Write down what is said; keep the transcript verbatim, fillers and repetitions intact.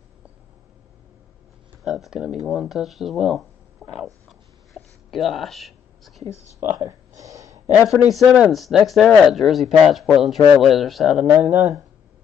That's gonna be one touched as well. Wow. Gosh. This case is fire. Anthony Simmons, next era, jersey patch, Portland Trailblazers, out of ninety-nine.